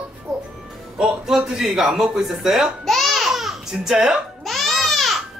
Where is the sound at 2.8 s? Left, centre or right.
Centre.